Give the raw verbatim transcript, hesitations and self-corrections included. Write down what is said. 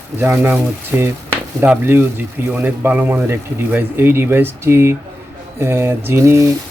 যার নাম হচ্ছে ডাব্লিউজিপি। অনেক ভালো মানের একটি ডিভাইস। এই ডিভাইসটি যিনি।